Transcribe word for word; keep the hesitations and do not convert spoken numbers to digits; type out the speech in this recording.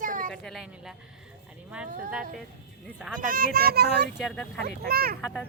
पलीकडच्या लाईनीला आणि माणसं जातात, नुसतं हातात घेतात, भाव विचारतात, खाली टाकतात हातात.